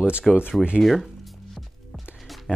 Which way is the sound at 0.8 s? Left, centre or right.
Centre.